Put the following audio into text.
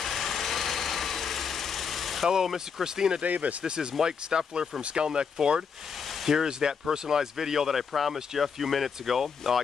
Hello, Mrs. Christina Davis. This is Mike Steffler from Skalnek Ford. Here is that personalized video that I promised you a few minutes ago. I